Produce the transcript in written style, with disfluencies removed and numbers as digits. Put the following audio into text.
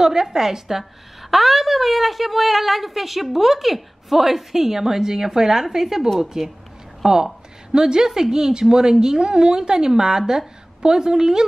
Sobre a festa. Ah, mamãe, ela chamou ela lá no Facebook? Foi sim, Amandinha, foi lá no Facebook. Ó, no dia seguinte, Moranguinho, muito animada, pôs um lindo